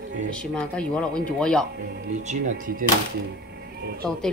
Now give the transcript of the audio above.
Tab sis mas koj yuav los ua ncuav yom. Li 5 nas this tej no ces tau tej.